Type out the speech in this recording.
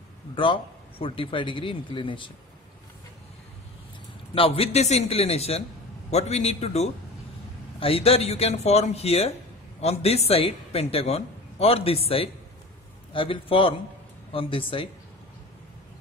Draw 45-degree inclination. Now with this inclination, what we need to do, either you can form here on this side pentagon or this side. I will form on this side.